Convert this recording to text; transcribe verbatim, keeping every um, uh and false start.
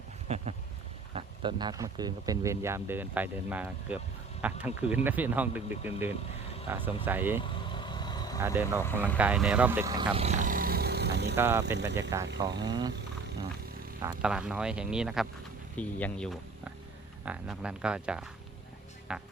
อ่ะต้นฮักเมื่อคืนก็เป็นเวรยามเดินไปเดินมาเกือบอ่ะทั้งคืนนะพี่น้องดึกดึกดื่นดื่นๆอ่ะสงสัย อ่ะเดินออกกำลังกายในรอบดึกนะครับอ่ะ อันนี้ก็เป็นบรรยากาศของ อ่าตลาดน้อยแห่งนี้นะครับ ที่ยังอยู่อ่ะ อ่านอกนั้นก็จะ อ่ะ